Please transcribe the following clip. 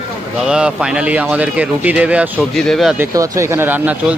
দাদা ফাইনালি আমাদেরকে রুটি দেবে আর সবজি দেবে। আর দেখতে পাচ্ছ এখানে রান্না চলছে।